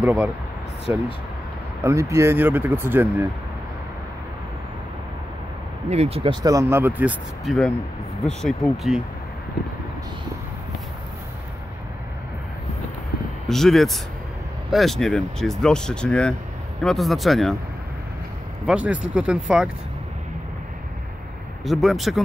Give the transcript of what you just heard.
Browar strzelić, ale nie piję, nie robię tego codziennie. Nie wiem, czy Kasztelan nawet jest piwem z wyższej półki. Żywiec też nie wiem, czy jest droższy, czy nie. Nie ma to znaczenia. Ważny jest tylko ten fakt, że byłem przekonany,